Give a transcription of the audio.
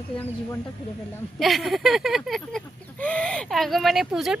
যেন জীবনটা ফিরে পেলাম। এখন মানে পুজোর।